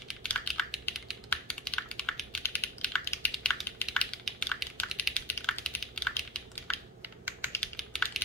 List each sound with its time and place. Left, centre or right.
0.1 s computer keyboard: centre
7.5 s typing: centre